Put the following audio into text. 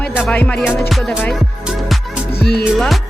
Давай, Мар'яночко, давай. Їла.